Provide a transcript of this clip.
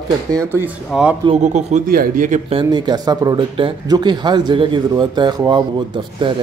करते हैं तो इस आप लोगों को खुद ही आइडिया कि पेन एक ऐसा प्रोडक्ट है जो कि हर जगह की ज़रूरत है, ख्वाह वो दफ्तर।